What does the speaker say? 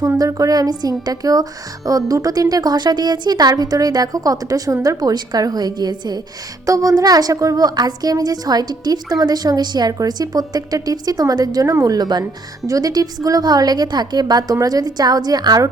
সুন্দর করে আমি সিঙ্কটাকেও দুটো তিনটে ঘষা দিয়েছি, তার ভিতরেই দেখো কতটা সুন্দর পরিষ্কার হয়ে গিয়েছে। তো বন্ধুরা, আশা করব আজকে আমি যে 6টি টিপস তোমাদের সঙ্গে শেয়ার করেছি প্রত্যেকটা টিপসই তোমাদের জন্য মূল্যবান। যদি টিপসগুলো ভালো লেগে থাকে বা তোমরা যদি চাও যে আরও